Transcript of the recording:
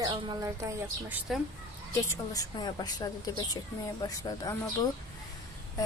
Almalardan yapmıştım. Geç oluşmaya başladı, dibe çökmeye başladı ama bu.